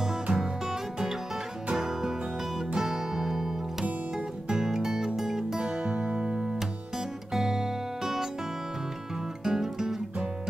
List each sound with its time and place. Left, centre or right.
0.0 s music: centre
4.6 s music: centre
5.6 s music: right
7.3 s music: centre
9.4 s music: centre